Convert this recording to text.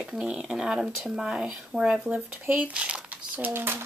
Me and add them to my Where I've Lived page. So.